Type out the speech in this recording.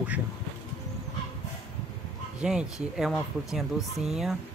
Gente, é uma frutinha docinha.